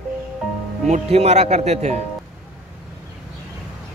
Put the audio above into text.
मुट्ठी मारा करते थे।